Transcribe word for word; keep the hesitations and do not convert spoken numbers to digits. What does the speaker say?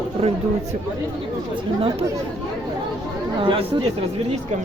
Пройду цю, цю натовп. А тут Я здесь, развернись ко мне.